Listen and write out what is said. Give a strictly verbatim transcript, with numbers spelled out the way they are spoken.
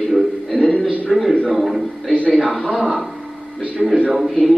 And then in the stringer zone, they say, aha, the stringer zone came